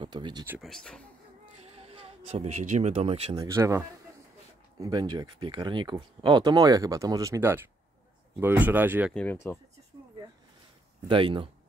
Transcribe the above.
No to widzicie Państwo. Sobie siedzimy, domek się nagrzewa. Będzie jak w piekarniku. O, to moje chyba, to możesz mi dać. Bo już razi jak nie wiem co. Przecież mówię. Dej no.